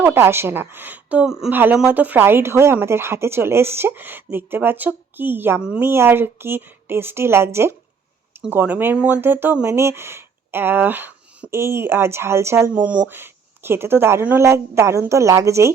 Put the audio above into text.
ওটা আসে না। তো ভালো মতো ফ্রাইড হয়ে আমাদের হাতে চলে এসছে। দেখতে পাচ্ছ কি ইয়াম্মি আর কি টেস্টি লাগছে। গরমের মধ্যে তো মানে এই ঝাল ঝাল মোমো খেতে তো দারুণ তো লাগছেই।